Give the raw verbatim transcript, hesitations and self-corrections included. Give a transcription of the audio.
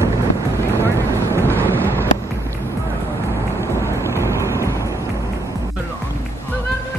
Put it on the top.